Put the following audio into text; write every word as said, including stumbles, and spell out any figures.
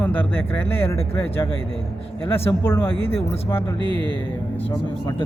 ಒಂದು ಅರ್ಧ ಎಕರೆ ಎಲ್ಲ ಎರಡು ಎಕರೆ ಜಾಗ ಇದೆ. ಇದು ಎಲ್ಲ ಸಂಪೂರ್ಣವಾಗಿ ಇದು ಹುಣಸ್ಮಾರ್ನಲ್ಲಿ ಸ್ವಾಮಿ ಮಠದ.